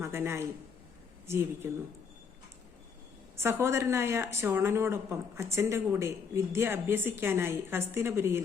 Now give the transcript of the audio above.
മകനായി ജീവിക്കുന്നു. സഹോദരനായ ശോണനോടൊപ്പം അച്ഛന്റെ കൂടെ വിദ്യ അഭ്യസിക്കാനായി ഹസ്തിനപുരിയിൽ